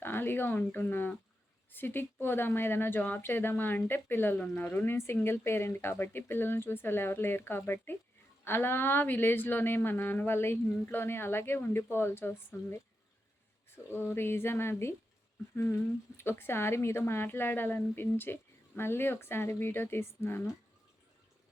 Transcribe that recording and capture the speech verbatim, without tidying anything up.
ఖాళీగా ఉంటున్నా. సిటీకి పోదామా, ఏదైనా జాబ్ చేద్దామా అంటే పిల్లలున్నారు. నేను సింగిల్ పేరెంట్ కాబట్టి పిల్లల్ని చూసేవాళ్ళు ఎవరు లేరు కాబట్టి అలా విలేజ్లోనే మా నాన్న వాళ్ళ ఇంట్లోనే అలాగే ఉండిపోవాల్సి వస్తుంది. సో రీజన్ అది. ఒకసారి మీతో మాట్లాడాలనిపించి మళ్ళీ ఒకసారి వీడియో తీస్తున్నాను.